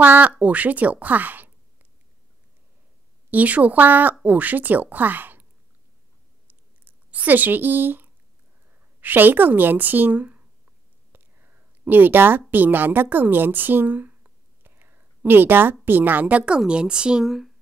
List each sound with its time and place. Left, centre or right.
0.0 s speech: right
3.3 s speech: centre
6.4 s a sound: right
9.0 s speech: right; by 17.5 s centre